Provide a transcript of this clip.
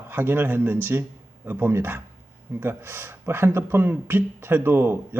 확인을 했는지 봅니다. 그러니까 뭐 핸드폰 빚 해도.